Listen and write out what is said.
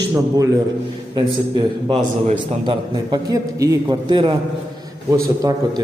Бойлер, в принципі, базовий стандартний пакет, і квартира ось отак от.